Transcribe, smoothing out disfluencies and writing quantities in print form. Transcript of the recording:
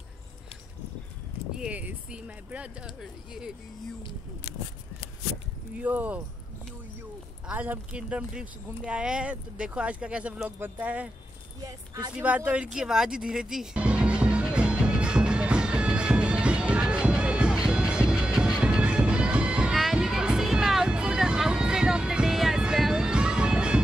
Yeah, see my brother. Yeah, you. Yo. You. आज हम kingdom trips घूमने आए हैं, तो देखो आज का कैसा व्लॉग बनता है। Yes, पिछली बार तो इनकी आवाज़ ही धीरे थी। And you can see my outfit of the day as well.